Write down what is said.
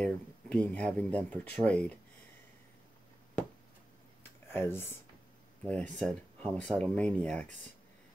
They're having them portrayed as, like I said, homicidal maniacs.